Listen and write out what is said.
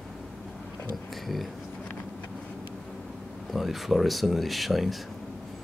Okay. Now it fluorescent, it shines.